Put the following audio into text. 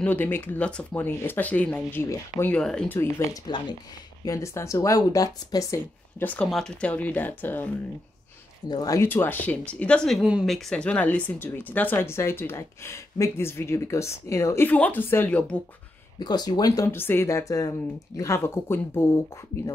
They make lots of money, especially in Nigeria, when you are into event planning. You understand? So why would that person just come out to tell you that, you know, are you too ashamed? It doesn't even make sense when I listen to it. That's why I decided to like make this video, because, you know, if you want to sell your book, because you went on to say that you have a cooking book, you know.